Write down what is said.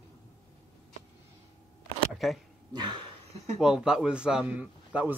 Okay. Well, that was.